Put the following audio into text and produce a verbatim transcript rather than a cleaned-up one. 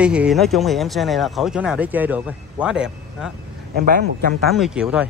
Thì nói chung thì em xe này là khỏi chỗ nào để chơi được rồi, quá đẹp đó. Em bán một trăm tám mươi triệu thôi.